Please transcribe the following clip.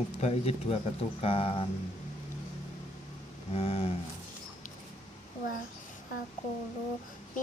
Ba iki dua ketukan. Nah. Wa fakulu.